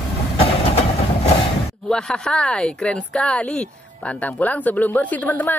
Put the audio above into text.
Wahai, keren sekali. Pantang pulang sebelum bersih teman-teman.